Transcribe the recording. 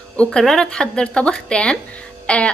وقررت احضر طبختين.